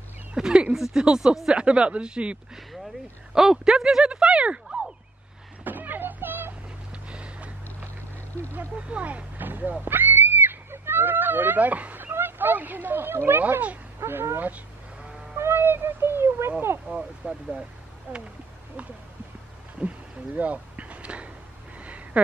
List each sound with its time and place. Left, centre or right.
0.3 s speech: centre
5.6 s a sound: right
6.9 s vehicle: centre
8.5 s speech: centre
13.9 s speech: right
14.5 s livestock: centre
15.3 s speech: right
16.9 s speech: centre
18.1 s speech: right
19.8 s a sound: right